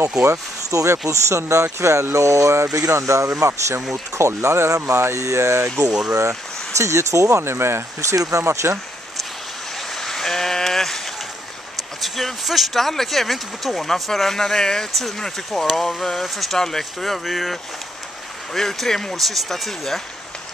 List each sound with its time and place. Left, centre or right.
0.7 s speech: right
1.1 s speech: right
2.1 s speech: right
3.9 s speech: right
6.8 s speech: right
7.5 s speech: right
9.9 s sheep: centre
12.0 s speech: centre
18.5 s speech: centre